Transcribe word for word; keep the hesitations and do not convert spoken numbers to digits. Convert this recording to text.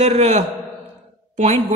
Uh, point.